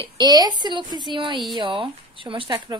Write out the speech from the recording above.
Esse lookzinho aí, ó. Deixa eu mostrar aqui pra